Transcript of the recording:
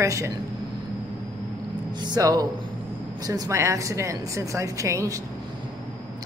Depression. So, since my accident, since I've changed,